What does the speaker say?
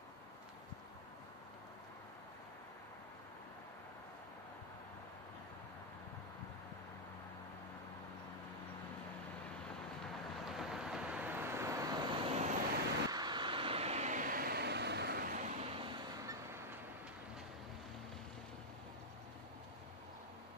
(no speech)